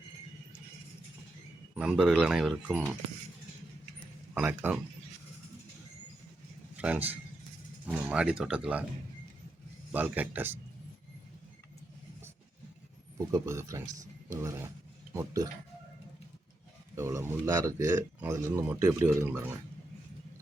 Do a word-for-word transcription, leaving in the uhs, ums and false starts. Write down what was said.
நண்பர்கள் அனைவருக்கும் வணக்கம். ஃப்ரெண்ட்ஸ், நம்ம மாடி தோட்டத்தில் பால் கேக்டஸ் பூக்க போகுது ஃப்ரெண்ட்ஸ். பாருங்க, மொட்டு எவ்வளோ முள்ளாக இருக்குது. அதுலேருந்து மொட்டு எப்படி வருதுன்னு பாருங்கள்.